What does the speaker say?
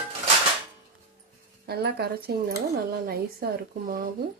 நல்லா கரைச்சிங்கன்னா நல்லா நைஸாக இருக்கும் மாவு.